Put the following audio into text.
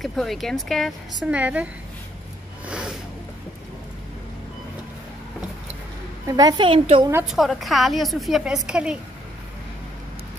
På igen, skat. Sådan er det. Men hvad for en donut tror du, Carly og Sofia bedst kan lide?